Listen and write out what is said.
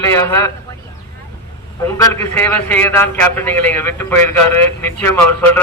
பிள்ளையாக உங்களுக்கு சேவை செய்யதான் கேப்டன் எங்களை இங்க விட்டு போயிருக்காரு. நிச்சயம் அவர் சொல்ற.